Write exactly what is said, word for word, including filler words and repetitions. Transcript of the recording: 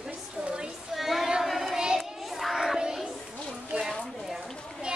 Stories. One of her favorite stories. Brown Bear.